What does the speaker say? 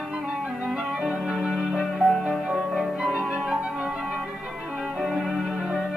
(no speech)